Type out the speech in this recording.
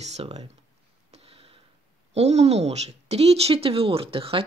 Умножить 3 четвертых.